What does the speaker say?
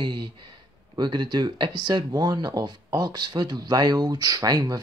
We're going to do episode 1 of Oxford Rail Train.